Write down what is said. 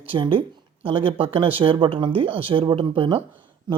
చేయండి. అలాగే పక్కనే షేర్ బటన్ ఉంది. ఆ షేర్ బటన్ పైన.